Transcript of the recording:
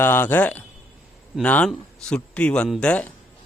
நான் சுற்றி வந்த.